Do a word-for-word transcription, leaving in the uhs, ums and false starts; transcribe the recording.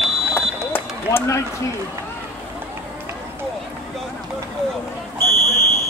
One nineteen.